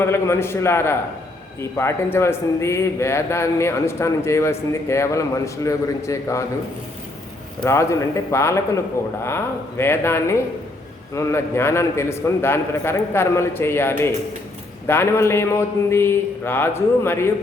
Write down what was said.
మొదలగు మనుష్యులారా, ఈ పాటించవలసింది వేదాన్ని అనుష్ఠానం చేయవలసింది కేవలం మనుషుల గురించే కాదు. రాజులు అంటే పాలకులు కూడా వేదాన్ని ఉన్న జ్ఞానాన్ని తెలుసుకొని దాని ప్రకారం కర్మలు చేయాలి. దానివల్ల ఏమవుతుంది? రాజు మరియు